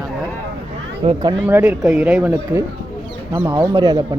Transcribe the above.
கண்ணு முன்னாடி இருக்க இறைவனுக்கு நம்ம அவமரியாதை பண்ண.